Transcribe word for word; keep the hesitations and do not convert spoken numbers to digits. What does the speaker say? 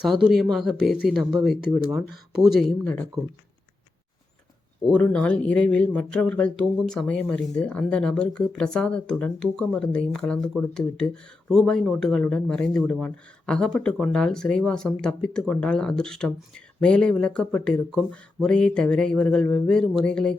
சாதுர்யமாக பேசி நம்ப வைத்து விடுவான். பூஜையும் நடக்கும். ஒரு நாள் இரவில் மற்றவர்கள் தூங்கும் சமயமறிந்து அந்த நபருக்கு பிரசாதத்துடன் தூக்க மருந்தையும் கலந்து கொடுத்து விட்டு ரூபாய் நோட்டுகளுடன் மறைந்து விடுவான். அகப்பட்டுக் கொண்டால் சிறைவாசம், தப்பித்துக் கொண்டால் அதிர்ஷ்டம். மேலே விளக்கப்பட்டிருக்கும் முறையைத் தவிர இவர்கள் வெவ்வேறு முறைகளை.